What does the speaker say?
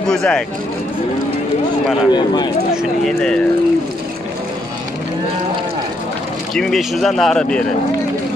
Go'zak. Mana shuni endi 2500 dan nari beri.